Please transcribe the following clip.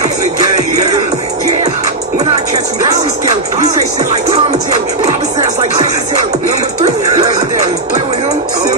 The gang, nigga. Yeah, when I catch you, that shit scary. You say shit like Tom and Jerry, pop his ass like Jason Terry. Number 3, legendary. Play with him.